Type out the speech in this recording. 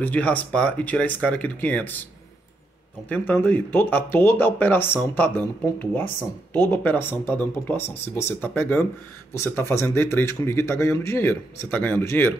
De raspar e tirar esse cara aqui do 500. Estão tentando aí. Toda operação tá dando pontuação. Toda operação tá dando pontuação. Se você tá pegando, você tá fazendo day trade comigo e tá ganhando dinheiro. Você tá ganhando dinheiro?